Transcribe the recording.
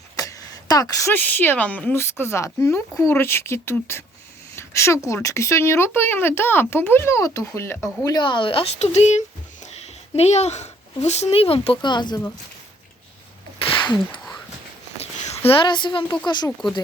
Так, що ще вам, ну, сказати? Ну, курочки тут. Що курочки сьогодні робили? Да, по болоту гуляли, аж туди, де я восени вам показував. Фух. Зараз я вам покажу куди.